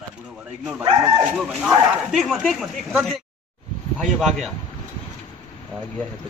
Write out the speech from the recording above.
Ignore भाई, ignore भाई, ignore भाई। देख मत, देख मत, देख मत। भाई अब आ गया। आ गया है तो।